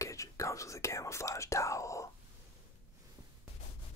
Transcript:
Comes with a camouflage towel.